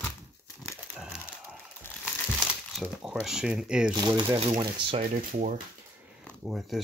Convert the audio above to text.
So the question is, what is everyone excited for with this